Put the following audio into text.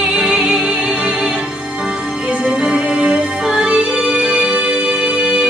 Isn't it funny?